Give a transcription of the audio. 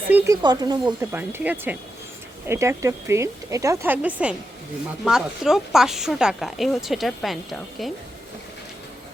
Silky কটনও বলতে পারেন, ঠিক আছে? এটা একটা প্রিন্ট, এটাও থাকবে সেম, মাত্র 500 টাকা। এই হচ্ছে এটার প্যান্টটা, ওকে।